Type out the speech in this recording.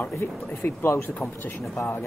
If he blows the competition apart again.